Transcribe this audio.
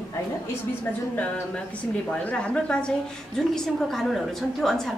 होइन, यसबिचमा जुन किसिमले भयो र हाम्रोमा चाहिँ जुन किसिमको कानुनहरू छन् त्यो अनुसार।